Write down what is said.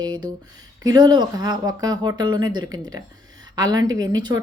5 కిలోలు ఒక హోటల్లోనే దొరికిందిట. అలాంటివి ఎన్ని చోట్ల.